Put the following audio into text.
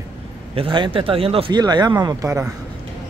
Esa gente está haciendo fila ya, mamá, para...